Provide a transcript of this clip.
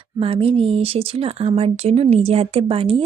মামি নিয়ে এসেছিল আমার জন্য নিজে হাতে বানিয়ে।